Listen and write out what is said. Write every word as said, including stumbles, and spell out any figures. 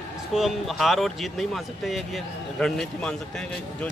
इसको हम हार और जीत नहीं मान सकते, एक ये रणनीति मान सकते हैं कि जो।